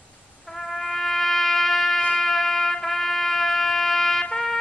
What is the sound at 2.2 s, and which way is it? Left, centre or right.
Trumpet, centre.